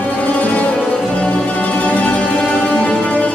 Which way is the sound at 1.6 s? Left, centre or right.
Left.